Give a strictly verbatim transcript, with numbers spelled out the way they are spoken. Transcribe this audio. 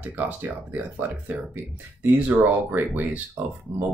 Osteopathy, athletic therapy. These are all great ways of mobilizing.